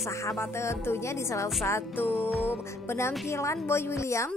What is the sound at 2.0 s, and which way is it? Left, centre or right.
Music, left.